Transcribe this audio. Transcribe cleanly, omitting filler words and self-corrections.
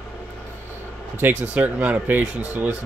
It takes a certain amount of patience to listen.